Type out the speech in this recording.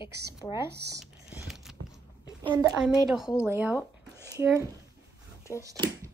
Express. And I made a whole layout here. Just.